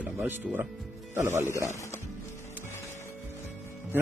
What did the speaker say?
La Val Stura dalla Valle Grande.